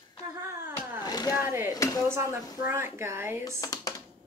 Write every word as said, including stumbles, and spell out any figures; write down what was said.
Haha, I got it. It goes on the front, guys.